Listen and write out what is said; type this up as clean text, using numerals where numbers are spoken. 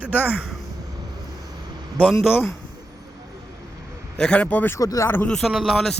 এটা বন্ধ, এখানে প্রবেশ করতে। আর হুজুর সাল্লাল্লাহু আলাইহি।